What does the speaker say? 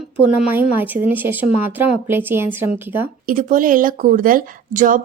പൂർണ്ണമായും വായിച്ചതിന് ശേഷം മാത്രം അപ്ലൈ ചെയ്യാൻ ശ്രമിക്കുക. ഇതുപോലെയുള്ള കൂടുതൽ ജോബ്